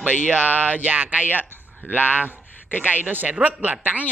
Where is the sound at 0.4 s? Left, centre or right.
Right.